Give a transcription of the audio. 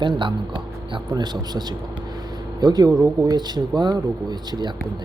뺀 남은 거 약분해서 없어지고, 여기 로그 5의 7과 로그 5의 7이 약분되고.